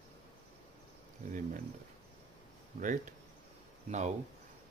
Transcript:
Remainder, right? Now